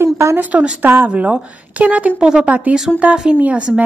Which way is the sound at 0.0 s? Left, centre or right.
Right.